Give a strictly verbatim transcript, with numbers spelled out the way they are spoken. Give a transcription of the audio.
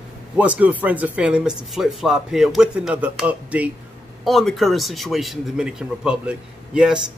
What's good, friends and family? Mister Flip Flop here with another update on the current situation in the Dominican Republic. Yes,